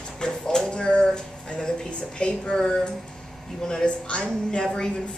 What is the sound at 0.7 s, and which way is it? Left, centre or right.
Speech, left.